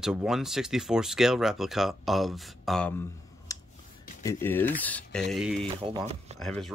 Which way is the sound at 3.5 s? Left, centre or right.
Centre.